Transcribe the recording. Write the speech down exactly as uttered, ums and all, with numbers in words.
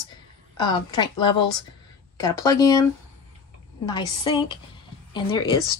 Um, tank levels. Got a plug in, nice sink, and there is